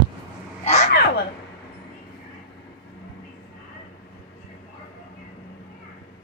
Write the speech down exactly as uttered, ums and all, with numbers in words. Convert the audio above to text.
Ow!